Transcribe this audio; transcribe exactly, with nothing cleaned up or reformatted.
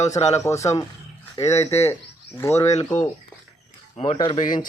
అవసరాల కోసం ఏదైతే బోర్వెల్కు మోటార్ బిగించి.